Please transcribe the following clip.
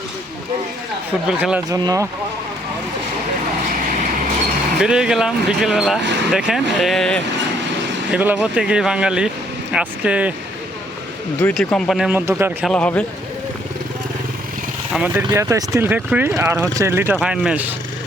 Football খেলার জন্য বেরিয়ে গেলাম বিকেলবেলা। দেখেন এগুলো প্রত্যেকেই বাঙালি। আজকে দুইটি কোম্পানির মধ্যকার খেলা হবে, আমাদের ইয়াতা স্টিল ফ্যাক্টরি আর হচ্ছে লিটা ফাইন মেশ।